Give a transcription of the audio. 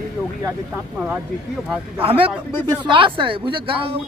योगी आदित्यनाथ महाराज जी की और भारतीय जनता हमें विश्वास है, मुझे।